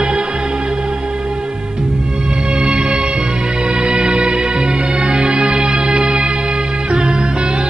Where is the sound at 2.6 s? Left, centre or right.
Right.